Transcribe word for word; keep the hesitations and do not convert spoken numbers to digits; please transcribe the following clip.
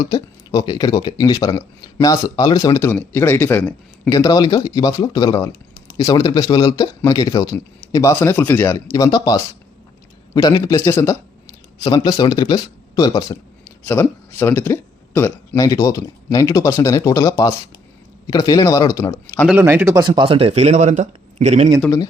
కలిపితే ఓకే ఇక్కడికి okay English పరంగా maths already seventy three ఉంది ఇక్కడ ఎయిటీ ఫైవ్ ఉంది ఇంకెంత రావాలి ఇంకా ఈ బాక్స్లో ట్వెల్వ్ రావాలి ఈ seventy three plus twelve కలిపితే మనకి ఎయిటీ ఫైవ్ అవుతుంది ఈ బాక్స్ అనేది ఫుల్ఫిల్ చేయాలి ఇవంతా పాస్ వీటన్నిటిని ప్లస్ చేస్తే ఎంత seven plus seventy three plus twelve percent seven seventy three twelve ninety two అవుతుంది ninety two percent అనేది టోటల్గా పాస్ ఇక్కడ ఫెయిల్ అయిన వారు అడుగుతున్నాడు హండ్రెడ్లో ninety two percent pass అంటే ఫెయిల్ అయిన వారు ఎంత ఇంకా రిమైనింగ్ ఎంత ఉంటుంది?